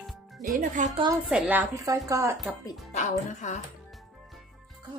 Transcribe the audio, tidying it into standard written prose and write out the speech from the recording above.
นี้นะคะก็เสร็จแล้วพี่ก้อยก็จะปิดเตานะคะ ก็